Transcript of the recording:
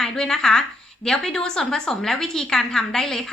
ด้วยนะคะ เดี๋ยวไปดูส่วนผสมและวิธีการทำได้เลยค่ะ